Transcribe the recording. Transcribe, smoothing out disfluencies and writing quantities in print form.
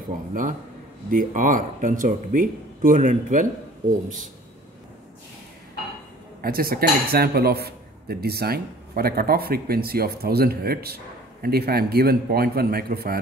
Formula, the R turns out to be 212 ohms. As a second example of the design for a cutoff frequency of 1000 Hz, and if I am given 0.1 microfarad.